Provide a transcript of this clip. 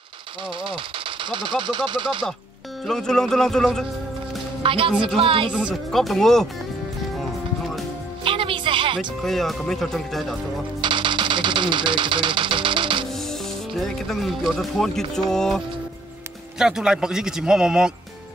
Oh, oh. Kap ta, kap ta, kap ta, kap ta. Chulang, chulang, chulang, chulang, chu. I got supplies. Chu, chu, chu. Kap ta ngo. Oh, enemies ahead. Mei, kei ya, ka mei chal chang kichai ta chu. Ke chang ke, ke chang, ke chang. Ke chang pi o thon kit chu. Cha tu lai pak ji kichim ho mo mo.